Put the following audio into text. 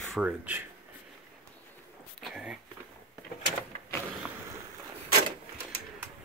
Fridge. Okay.